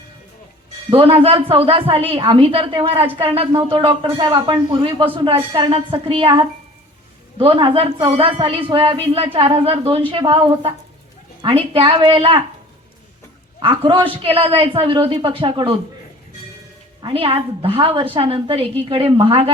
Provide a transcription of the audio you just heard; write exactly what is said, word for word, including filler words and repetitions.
दोन हजार चौदा साली आम्ही तर तेव्हा राजकारणात नव्हतो डॉक्टर साहेब, आपण पूर्वीपासून राजकारणात सक्रिय आहात. दोन हजार चौदा साली सोयाबीनला चार हजार दोनशे भाव होता आणि त्यावेळेला आक्रोश केला जायचा विरोधी पक्षाकडून. आणि आज दहा वर्षानंतर एकीकडे महागाई.